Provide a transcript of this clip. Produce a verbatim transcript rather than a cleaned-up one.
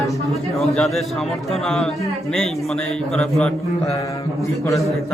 এবং যাদের সামর্থ্য না নেই, মানে এই করা ব্লাড ই করা।